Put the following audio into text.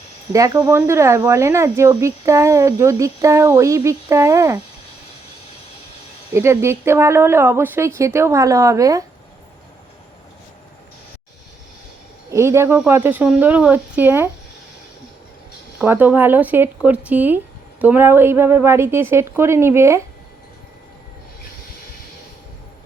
দেখো বন্ধুরা, বলে না जो बिकता है, जो दिखता है वही बिकता है। এটা দেখতে ভালো হলে অবশ্যই খেতেও ভালো হবে। এই দেখো কত সুন্দর হচ্ছে, কত ভালো সেট করছি। তোমরাও এইভাবে বাড়িতে সেট করে নিবে।